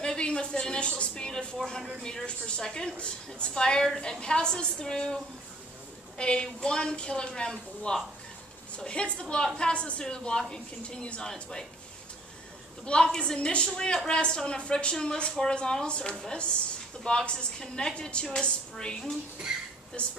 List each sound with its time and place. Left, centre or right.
0.0 s a woman's voice: centre
1.6 s speech: centre
2.0 s a woman's voice: centre
12.8 s a woman's voice: centre
19.5 s speech: centre
20.0 s a woman's voice: left